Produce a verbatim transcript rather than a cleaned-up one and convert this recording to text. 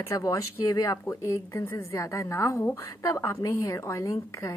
मतलब वॉश किए हुए आपको एक दिन से ज़्यादा ना हो, तब आपने हेयर ऑयलिंग कर।